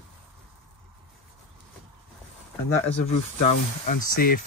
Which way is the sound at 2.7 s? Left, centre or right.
Left.